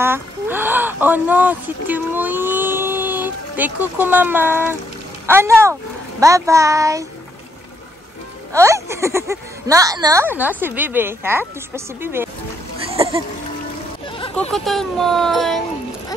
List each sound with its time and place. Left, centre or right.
0.0 s a child's voice: centre
8.5 s a woman's voice: centre
12.9 s music: centre
14.0 s a sound: centre
14.5 s speech: centre